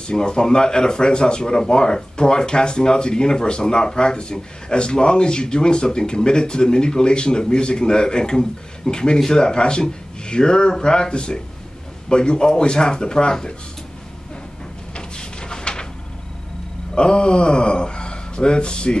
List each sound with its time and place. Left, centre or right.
0.0 s speech: centre
15.0 s drawer open or close: left
16.9 s speech: left